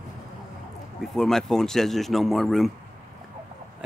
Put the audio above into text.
Before my phone says there's no more room.